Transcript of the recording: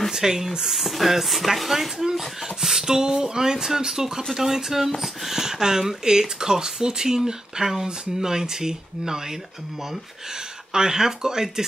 Contains snack items, store items, store cupboard items. It costs £14.99 a month. I have got a